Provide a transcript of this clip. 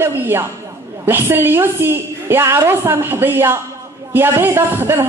الحسن اليوسي يا عروسة محضية، يا بيضة في خضرها.